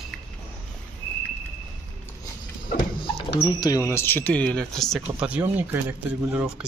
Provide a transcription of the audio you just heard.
Внутри у нас 4 электростеклоподъемника, электрорегулировка